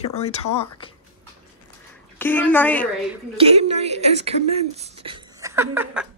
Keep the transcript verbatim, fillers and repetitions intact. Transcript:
Can't really talk. Game night. Game night is commenced.